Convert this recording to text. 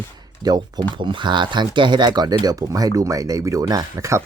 เดี๋ยวผมหาทางแก้ให้ได้ก่อนเดี๋ยวผมมาให้ดูใหม่ในวิดีโอหน้านะครับ